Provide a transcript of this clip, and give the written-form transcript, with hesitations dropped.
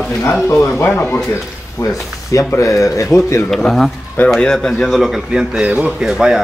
Al final todo es bueno porque pues siempre es útil, ¿verdad? Ajá. Pero ahí dependiendo de lo que el cliente busque, vaya.